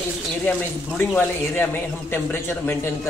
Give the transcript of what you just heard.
इस एरिया में, इस ब्रूडिंग वाले एरिया में हम टेम्परेचर मेंटेन कर।